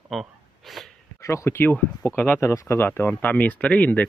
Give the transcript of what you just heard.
О. Що хотів показати, розказати. Вон там мій старий індик.